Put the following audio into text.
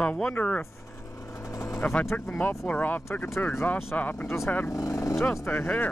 I wonder if I took the muffler off, took it to exhaust shop, and just had just a hair.